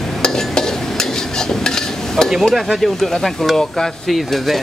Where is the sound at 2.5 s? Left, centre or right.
Centre.